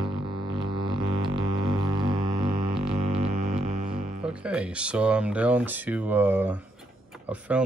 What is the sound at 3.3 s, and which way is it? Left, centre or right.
Music, right.